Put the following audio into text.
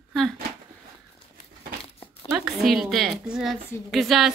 Heh. Bak sildi. Oo, güzel sildi. Güzel.